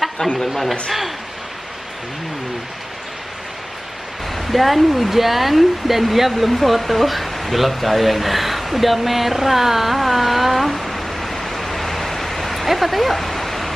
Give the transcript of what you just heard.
Kan bukan panas. Dan hujan dan dia belum foto. Gelap cahayanya. Udah merah. Ayo foto yuk.